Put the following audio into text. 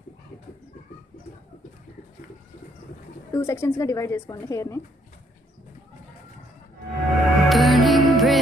Two సెక్షన్స్గా divide చేసుకోండి హెయిర్ని.